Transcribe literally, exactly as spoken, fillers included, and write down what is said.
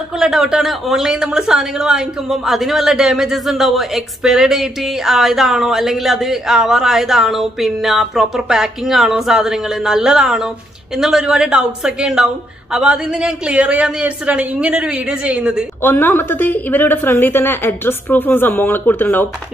എല്ലാവർക്കുള്ള ഡൗട്ടാണ്, online നമ്മൾ സാധനങ്ങൾ വാങ്ങിക്കുമ്പോൾ അതിന് വല്ല ഡാമേജസ് ഉണ്ടാവോ, എക്സ്പയറി ഡേറ്റ് ആയതാണോ അല്ലെങ്കിൽ അത് ആവാറായതാണോ, പിന്നെ പ്രോപ്പർ പാക്കിംഗ് ആണോ, സാധനങ്ങൾ നല്ലതാണോ എന്നുള്ള ഒരുപാട് ഡൗട്ട്സ് ഒക്കെ ഉണ്ടാവും. അപ്പൊ അതിന്ന് ഞാൻ ക്ലിയർ ചെയ്യാന്ന് വിചാരിച്ചിട്ടാണ് ഇങ്ങനെ ഒരു വീഡിയോ ചെയ്യുന്നത്. ഒന്നാമത്തത്, ഇവരുടെ ഫ്രണ്ടിൽ തന്നെ അഡ്രസ് പ്രൂഫും സംഭവങ്ങളൊക്കെ കൊടുത്തിട്ടുണ്ടാവും.